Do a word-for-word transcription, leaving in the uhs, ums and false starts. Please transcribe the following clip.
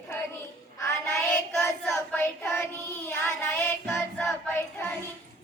पैठणी आणा एकच पैठणी, आणा एकच पैठणी.